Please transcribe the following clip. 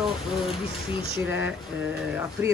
Difficile aprire.